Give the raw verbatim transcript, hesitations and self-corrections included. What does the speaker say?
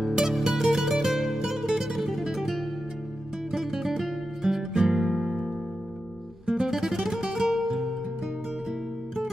(no speech)